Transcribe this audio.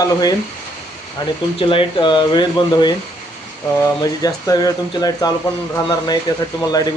चालू होईल आणि तुमची लाईट वेळेत बंद होईल. म्हणजे जास्त वेळ तुमची लाईट चालू पण राहणार नाही. त्यासाठी तुम्हाला लाईट.